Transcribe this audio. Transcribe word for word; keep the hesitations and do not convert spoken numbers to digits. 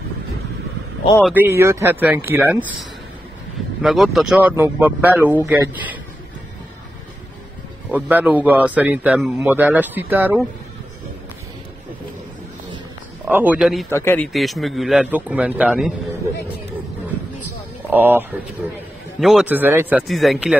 A D ötszázhetvenkilenc, meg ott a csarnokba belóg egy, ott belóg a szerintem modelles citáró. Ahogyan itt a kerítés mögül lehet dokumentálni a nyolcezer-egyszáztizenkilenc.